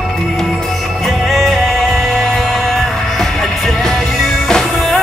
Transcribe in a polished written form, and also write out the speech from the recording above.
Yeah, I dare you.